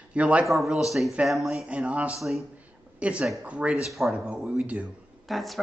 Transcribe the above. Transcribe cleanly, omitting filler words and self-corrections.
You're like our real estate family, and honestly, it's the greatest part about what we do. That's right.